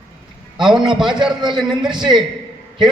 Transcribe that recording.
ಅವನ್ನ ಬಾಜಾರದಲ್ಲಿ ನಿಂದ್ರಿಸಿ.